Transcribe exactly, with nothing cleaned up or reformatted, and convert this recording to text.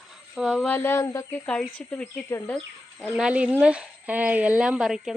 വവ്വാല എന്തൊക്കെ കഴിച്ചിട്ട് വിട്ടിട്ടുണ്ട്. എന്നാൽ ഇന്ന് എല്ലാം പറിക്കണം.